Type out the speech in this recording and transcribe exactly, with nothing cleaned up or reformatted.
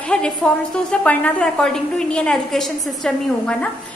है रिफॉर्म्स, तो उसे पढ़ना तो according to Indian education system ही होगा ना।